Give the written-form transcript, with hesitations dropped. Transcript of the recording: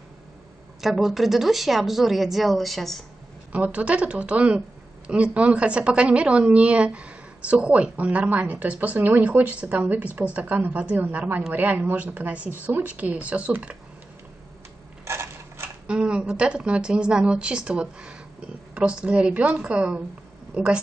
Как бы вот предыдущий обзор я делала сейчас. Вот этот вот, он хотя, по крайней мере, он не сухой, он нормальный. То есть после него не хочется там выпить полстакана воды, он нормальный. Его реально можно поносить в сумочке, и все супер. Вот этот, ну это, я не знаю, ну вот чисто вот просто для ребенка угостить.